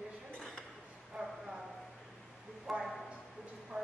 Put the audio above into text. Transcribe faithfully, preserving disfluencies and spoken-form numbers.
Condition, uh, uh, requirement, which is part